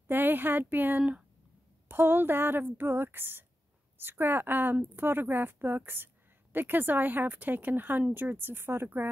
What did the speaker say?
They had been pulled out of books, photograph books, because I have taken hundreds of